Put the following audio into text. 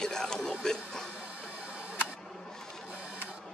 Get out a little bit.